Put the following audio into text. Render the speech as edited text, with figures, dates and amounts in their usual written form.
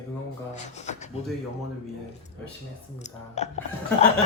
응원과 모두의 염원을 위해 열심히 했습니다.